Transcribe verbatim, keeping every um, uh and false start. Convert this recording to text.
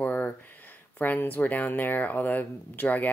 Friends were down there, all the drug